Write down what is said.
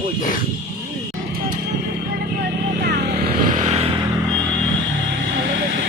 করে পড়িয়ে দাও।